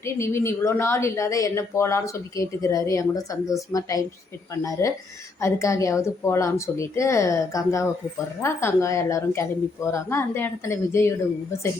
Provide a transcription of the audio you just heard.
நிவின் இவ்வளோ நாள் இல்லாத என்ன போகலான்னு சொல்லி கேட்டுக்கிறாரு, என் கூட சந்தோஷமாக டைம் ஸ்பெண்ட் பண்ணார், அதுக்காகயாவது போகலான்னு சொல்லிட்டு கங்காவை கூப்பிட்றா. கங்கா எல்லோரும் கிளம்பி போகிறாங்க. அந்த இடத்துல விஜயோட உபசரிப்பு.